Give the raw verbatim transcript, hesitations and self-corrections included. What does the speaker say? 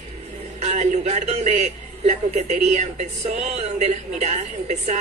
Al lugar donde la coquetería empezó, donde las miradas empezaron.